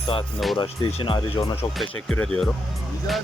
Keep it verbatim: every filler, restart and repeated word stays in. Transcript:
Saatinde uğraştığı için ayrıca ona çok teşekkür ediyorum. Rica.